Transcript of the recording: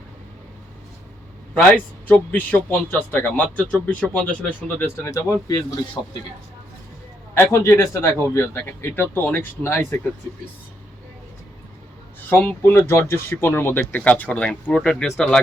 Price 2450 টাকা, মাত্র 2450 হলে সুন্দর ড্রেসটা নিতে পারবেন PS boutique shop থেকে। এখন যে ড্রেসটা দেখাবো ভিউয়ার্স, দেখেন এটা তো অনেক নাইস একটা থ্রি পিস, সম্পূর্ণ জর্জেট শিফনের মধ্যে একটা কাজ করা। দেখেন পুরোটা ড্রেসটা।